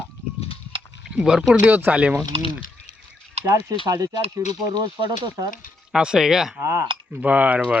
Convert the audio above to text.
भरपूर दिवस चाले मग. 400-450 रुपये रोज पडतो सर. असं आहे का? हा. बरं बरं.